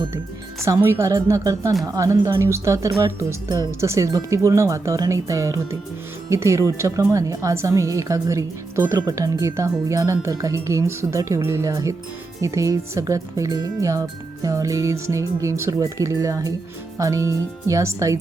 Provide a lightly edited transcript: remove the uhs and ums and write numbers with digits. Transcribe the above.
होते. सामूहिक आराधना करताना आनंद आणि उत्साह तर वाढतोच, तर तसेच भक्तिपूर्ण वातावरणही तयार होते. इथे रोजच्याप्रमाणे आज आम्ही एका घरी स्तोत्रपठण घेत आहोत. यानंतर काही गेम्ससुद्धा ठेवलेले आहेत. इथे सगळ्यात पहिले या लेडीजने गेम सुरुवात केलेली आहे आणि याच ताई.